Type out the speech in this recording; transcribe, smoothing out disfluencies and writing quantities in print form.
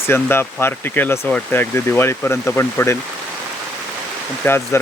यंदा फार टिकेल असं वाटतं, अगदी दिवाळीपर्यंत पण पडेल. पण त्याच.